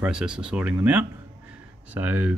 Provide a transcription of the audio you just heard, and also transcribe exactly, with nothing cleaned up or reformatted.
Process of sorting them out. So.